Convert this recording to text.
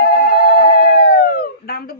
Dam do.